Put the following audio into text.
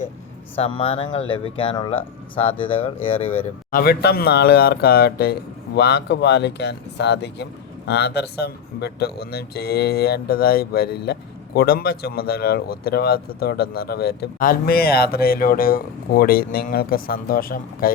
സമ്മാനങ്ങൾ ലഭിക്കാനുള്ള സാധ്യതകൾ ഏറി വരും. അവിട്ടം നാളുകാർക്കാകട്ടെ വാക്ക് പാലിക്കാൻ സാധിക്കും. ആദർശം വിട്ട് ഒന്നും ചെയ്യേണ്ടതായി വരില്ല. കുടുംബ ചുമതലകൾ ഉത്തരവാദിത്തത്തോടെ നിറവേറ്റും. ആത്മീയ യാത്രയിലൂടെ കൂടി നിങ്ങൾക്ക് സന്തോഷം.